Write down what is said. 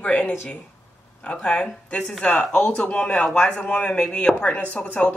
Energy. Okay, this is an older woman, a wiser woman. Maybe your partner's talking to older